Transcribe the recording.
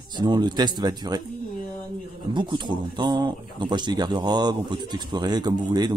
Sinon le test va durer beaucoup trop longtemps. Donc on peut acheter des garde-robes, on peut tout explorer comme vous voulez. Donc